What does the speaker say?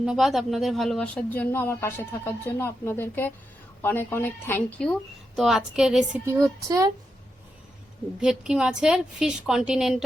ধন্যবাদ আপনাদের ভালোবাসার জন্য, আমার পাশে থাকার জন্য আপনাদেরকে অনেক অনেক thank you. তো আজকের রেসিপি হচ্ছে ভেটকি মাছের ফিশ কন্টিনেন্টাল।